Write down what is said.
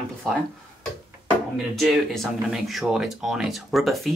Amplifier. What I'm going to do is I'm going to make sure it's on its rubber feet.